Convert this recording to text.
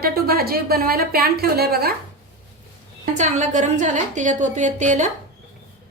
बटाटू भाजी बनवायला पॅन ठेवलाय बघा, चांगला गरम झालाय, त्याच्यात ओतूया तेल.